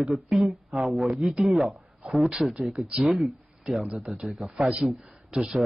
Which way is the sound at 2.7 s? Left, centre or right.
Centre.